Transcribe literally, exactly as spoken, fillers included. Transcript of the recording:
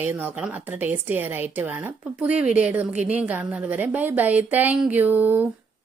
ചെയ്ത് നോക്കണം. അത്ര ടേസ്റ്റി ആയ ഒരു ഐറ്റമാണ്. അപ്പോൾ പുതിയ വീഡിയോ ആയിട്ട് നമുക്ക് ഇനിയും കാണുന്നത് വരെ bye bye, thank you.